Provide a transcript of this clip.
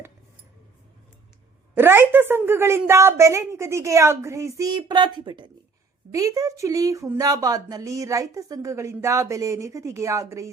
ರೈತ ಸಂಘಗಳಿಂದ ಬೆಲೆ ನಿಗದಿಗೆ ಆಗ್ರಹಿಸಿ ಪ್ರತಿಭಟನೆ. ಬೀದರ್ ಜಿಲ್ಲೆ ಹುಮ್ನಾಬಾದ್ನಲ್ಲಿ ರೈತ ಸಂಘಗಳಿಂದ ಬೆಲೆ ನಿಗದಿಗೆ ಆಗ್ರಹಿಸಿ.